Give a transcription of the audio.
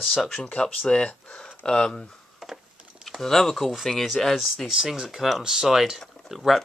Suction cups there. Another cool thing is it has these things that come out on the side that wrap